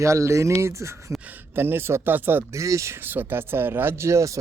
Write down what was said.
या लेणीज त्यांनी स्वतःचा देश, स्वतःचा राज्य.